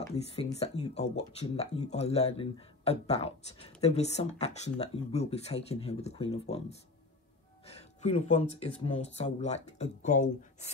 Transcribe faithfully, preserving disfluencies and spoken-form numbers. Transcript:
These things that you are watching, that you are learning about. There is some action that you will be taking here with the Queen of Wands. Queen of Wands is more so like a goal.